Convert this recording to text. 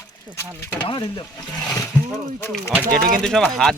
আমার জেঠু কিন্তু সব হাত।